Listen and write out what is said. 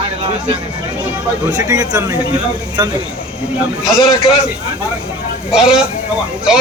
हो, सिटिंगच चालू नाही, चालू. 1011, 12.